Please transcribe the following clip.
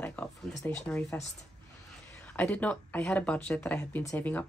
I got from the Stationeryfest. I had a budget that I had been saving up